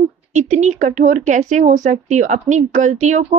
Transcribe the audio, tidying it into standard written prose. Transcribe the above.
इतनी कठोर कैसे हो सकती हो, अपनी गलतियों को।